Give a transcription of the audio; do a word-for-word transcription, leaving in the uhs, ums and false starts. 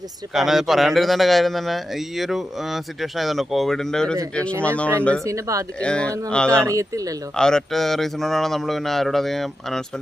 കാരണം അത് പറയാണ്ടിരുന്നതിന്റെ കാര്യം തന്നെ ഈ ഒരു സിറ്റുവേഷൻ ആയതുകൊണ്ട്, കോവിഡിന്റെ ഒരു സിറ്റുവേഷൻ വന്നതുകൊണ്ട് പ്രഗ്നൻസിനെ ബാധിക്കുമോ എന്ന് നമുക്ക് അറിയത്തില്ലല്ലോ. ആ ഒരൊറ്റ റീസണോടാണ് നമ്മൾ പിന്നെ ആരോടും അധികം അനൗൺസ്മെന്റ്.